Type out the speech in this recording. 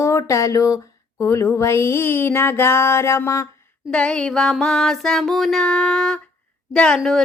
కోటలు కొలువైన గారమ దైవమాసమున.